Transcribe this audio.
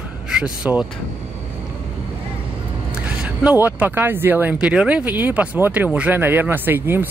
600. Ну вот, пока сделаем перерыв и посмотрим уже, наверное, соединимся.